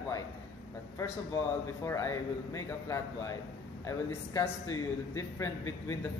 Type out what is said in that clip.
White. But first of all, before I will make a flat white, I will discuss to you the difference between the